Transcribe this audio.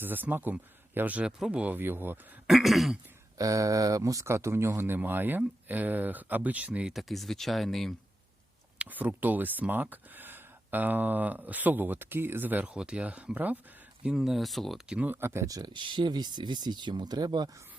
За смаком я вже пробував його. Мускату в нього немає. Обичний такий звичайний фруктовий смак. Солодкий. Зверху от я брав, він солодкий. Ну, опять же, ще висіть йому треба.